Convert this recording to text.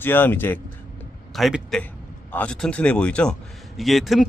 지암 이제 갈빗대 아주 튼튼해 보이죠? 이게